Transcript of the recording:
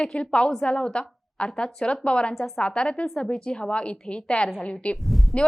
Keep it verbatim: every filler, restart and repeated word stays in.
देखील पाऊस झाला होता. अर्थात शरद पवारांच्या साताऱ्यातील सभेची हवा इथेही तयार झाली होती.